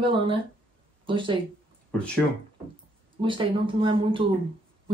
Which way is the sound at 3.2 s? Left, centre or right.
Centre.